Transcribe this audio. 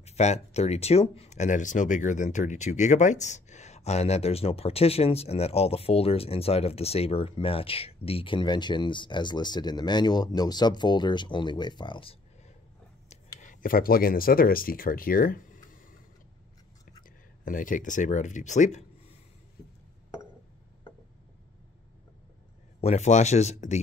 FAT32 and that it's no bigger than 32 gigabytes, and that there's no partitions, and that all the folders inside of the Sabre match the conventions as listed in the manual. No subfolders, only WAV files. If I plug in this other SD card here, and I take the Sabre out of deep sleep, when it flashes, the